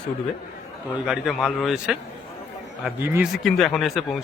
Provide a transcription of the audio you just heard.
উঠবে। তো ওই গাড়িতে মাল রয়েছে। আর বি মিউজিক কিন্তু এখন এসে পৌঁছে।